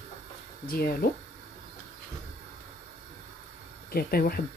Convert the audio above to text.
ديالو، كيعطيه واحد.